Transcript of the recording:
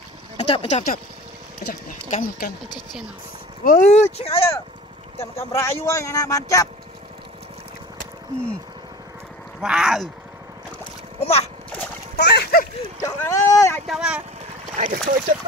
ចាប់ចាប់ចាប់ចាប់កាន់កាន់ ចេះចេះ អើយឆ្ងាយកាន់កាមេរ៉ាយូរហើយថ្ងៃណាបានចាប់វ៉ាវអូម៉ាចង់អើយអាចចាប់អាចទៅចិត្ត។